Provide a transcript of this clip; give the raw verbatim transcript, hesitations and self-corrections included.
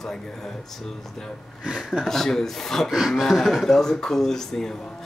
Like it hurt, so it was dope. She was fucking mad. That was the coolest thing ever.